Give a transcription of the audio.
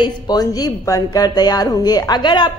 Spongy बनकर तैयार होंगे। अगर आप